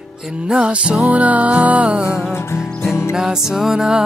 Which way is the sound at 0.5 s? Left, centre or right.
Centre.